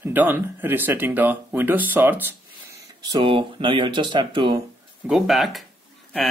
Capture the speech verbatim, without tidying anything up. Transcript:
Done resetting the Windows search. So now you just have to go back.